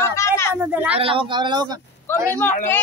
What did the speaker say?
Abre la boca, abre la boca. Comimos.